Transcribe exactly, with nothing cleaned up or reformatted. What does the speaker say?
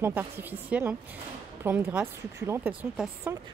Plantes artificielles, hein. Plantes grasses, succulentes, elles sont à cinq.